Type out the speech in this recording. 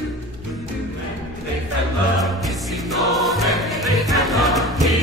They fella, kissing.